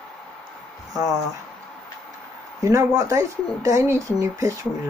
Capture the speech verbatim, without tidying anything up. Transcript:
Ah. Uh, you know what? They, they need some new pistols.